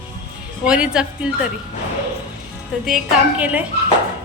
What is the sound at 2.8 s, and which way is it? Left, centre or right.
Speech, centre.